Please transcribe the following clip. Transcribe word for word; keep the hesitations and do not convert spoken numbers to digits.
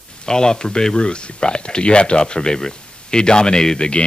I'll opt for Babe Ruth. Right. You have to opt for Babe Ruth. He dominated the game.